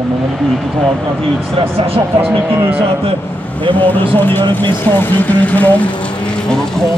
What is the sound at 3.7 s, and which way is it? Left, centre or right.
Speech, left.